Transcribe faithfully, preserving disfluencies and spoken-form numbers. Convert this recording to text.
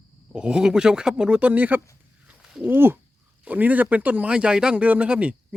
โอ้โหคุณผู้ชมครับมาดูต้นนี้ครับ อู้ ต้นนี้น่าจะเป็นต้นไม้ใหญ่ดั้งเดิมนะครับนี่